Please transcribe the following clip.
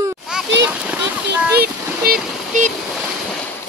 Tit, tit, tit, tit, tit.